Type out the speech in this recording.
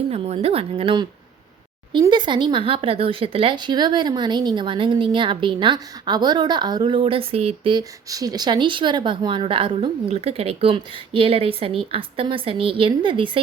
நம்ம வந்து வணங்கணும். இந்த சனி மகா பிரதோஷத்தில் சிவபெருமானை நீங்கள் வணங்குனீங்க அப்படின்னா அவரோட அருளோட சேர்த்து சனீஸ்வர பகவானோட அருளும் உங்களுக்கு கிடைக்கும். ஏழரை சனி, அஸ்தம சனி, எந்த திசை